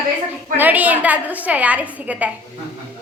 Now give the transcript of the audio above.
ನೋಡಿ, ಇಂಥ ಅದೃಷ್ಟ ಯಾರಿಗೆ ಸಿಗುತ್ತೆ.